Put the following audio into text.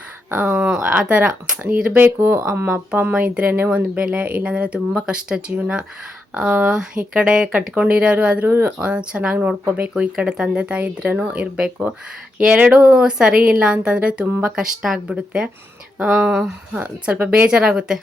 ಆ ಥರ ಇರಬೇಕು. ಅಮ್ಮ ಅಪ್ಪ ಅಮ್ಮ ಇದ್ರೇ ಒಂದು ಬೆಲೆ, ಇಲ್ಲಾಂದರೆ ತುಂಬ ಕಷ್ಟ ಜೀವನ. ಈ ಕಡೆ ಕಟ್ಕೊಂಡಿರೋರು ಆದರೂ ಚೆನ್ನಾಗಿ ನೋಡ್ಕೋಬೇಕು, ಈ ಕಡೆ ತಂದೆ ತಾಯಿ ಇದ್ರೂ ಇರಬೇಕು. ಎರಡೂ ಸರಿ ಇಲ್ಲ ಅಂತಂದರೆ ತುಂಬ ಕಷ್ಟ ಆಗಿಬಿಡುತ್ತೆ, ಸ್ವಲ್ಪ ಬೇಜಾರಾಗುತ್ತೆ.